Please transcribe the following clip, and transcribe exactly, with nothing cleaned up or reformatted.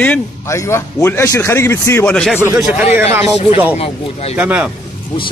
أيوه. والقشر الخارجي بتسيبه، أنا شايف القشر الخارجي يا جماعة موجود اهو. موجود، أيوة. تمام.